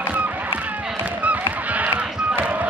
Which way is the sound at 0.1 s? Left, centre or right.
Right.